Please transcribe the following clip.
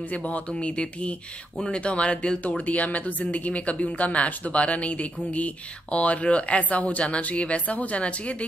से बहुत उम्मीदें थी, उन्होंने तो हमारा दिल तोड़ दिया, मैं तो जिंदगी में कभी उनका मैच दोबारा नहीं देखूंगी और ऐसा हो जाना चाहिए, वैसा हो जाना चाहिए।